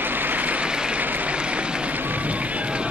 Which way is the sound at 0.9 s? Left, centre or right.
Right.